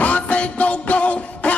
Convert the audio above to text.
I say go, go.